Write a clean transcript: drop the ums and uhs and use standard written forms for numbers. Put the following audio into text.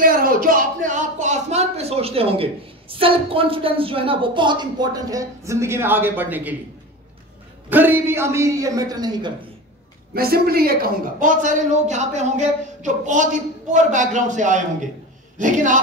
हो, जो अपने आप को आसमान पे सोचते होंगे। सेल्फ कॉन्फिडेंस जो है ना, वो बहुत इंपॉर्टेंट है जिंदगी में आगे बढ़ने के लिए। गरीबी अमीरी ये मैटर नहीं करती है। मैं सिंपली ये कहूंगा, बहुत सारे लोग यहां पे होंगे जो बहुत ही पुअर बैकग्राउंड से आए होंगे, लेकिन आप।